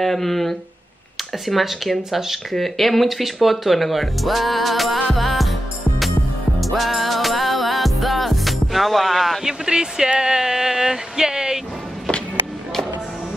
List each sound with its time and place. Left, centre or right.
0.0 s speech: centre
1.4 s speech: centre
2.5 s speech: centre
6.6 s music: centre
9.4 s a sound: right